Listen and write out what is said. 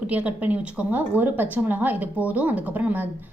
குட்டியாக கட் பண்ணி வச்சுக்கோங்க. ஒரு பச்சை மிளகா இது போதும். அதுக்கப்புறம் நம்ம